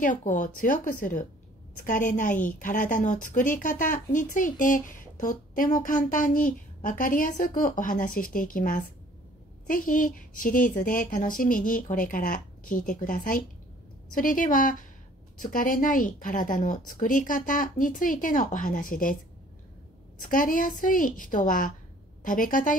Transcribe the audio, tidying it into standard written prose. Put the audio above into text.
力を強くする疲れない体の作り方について、とっても簡単にわかりやすくお話ししていきます。ぜひシリーズで楽しみにこれから聞いてください。それでは、疲れない体の作り方についてのお話です。疲れやすい人は食べ方